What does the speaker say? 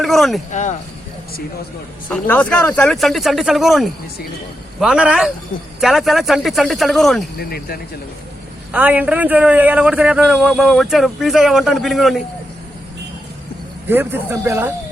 చలుకూరండి. నమస్కారం. చల్లి చంటి చంటి చలుకూరండి. బాగున్నారా? చాలా చాలా చంటి చంటి చలుకూరండి. ఇంటర్ నుంచి ఎలా కూడా వచ్చాను. పీస్ అయ్యా ఉంటాను బిల్డింగ్ లోని. రేపు చేతి చంపేలా.